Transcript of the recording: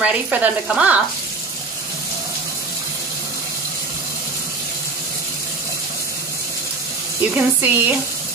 Ready for them to come off. You can see